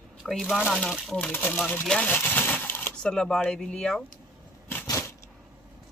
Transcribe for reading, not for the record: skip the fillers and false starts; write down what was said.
कई बाणा ना हो गए थे मांग दिया ना, स्लब आले भी ले आओ।